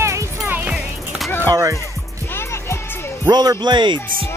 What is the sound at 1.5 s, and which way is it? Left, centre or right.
Music, right.